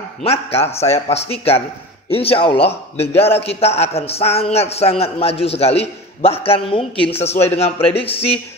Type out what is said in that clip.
Maka saya pastikan insya Allah negara kita akan sangat-sangat maju sekali. Bahkan mungkin sesuai dengan prediksi.